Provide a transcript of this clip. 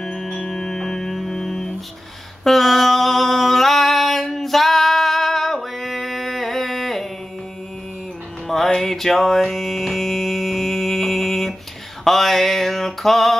Lowlands away, my joy. I'll come.